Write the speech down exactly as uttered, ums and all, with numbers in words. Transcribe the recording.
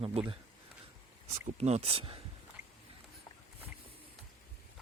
Буде скупнутися.